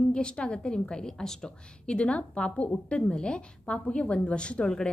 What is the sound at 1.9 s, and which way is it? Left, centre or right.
A woman's voice, left.